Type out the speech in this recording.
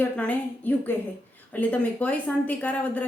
અટાણે યુકે હે. એટલે તમે કોઈ શાંતિ કારાવદરા.